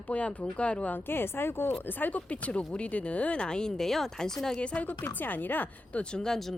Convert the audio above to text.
뽀얀 분가루와 함께 살구빛으로 물이 드는 아이인데요. 단순하게 살구빛이 아니라 또 중간중간.